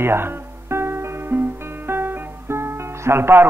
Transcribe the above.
Salparu.